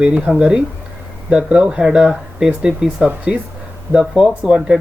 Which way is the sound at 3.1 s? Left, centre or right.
Right.